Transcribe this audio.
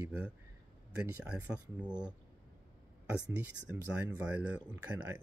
Wenn ich einfach nur als Nichts im Sein weile und kein